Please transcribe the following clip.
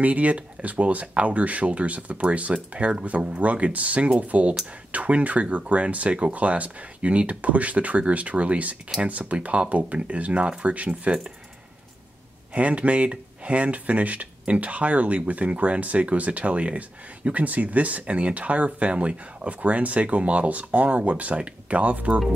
Intermediate as well as outer shoulders of the bracelet, paired with a rugged single-fold twin-trigger Grand Seiko clasp. You need to push the triggers to release. It can't simply pop open. It is not friction fit. Handmade, hand-finished, entirely within Grand Seiko's ateliers. You can see this and the entire family of Grand Seiko models on our website, Govberg.